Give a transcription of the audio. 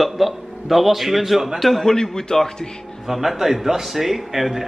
Dat was gewoon zo te Hollywood-achtig. Van met dat je dat zei, hebben we er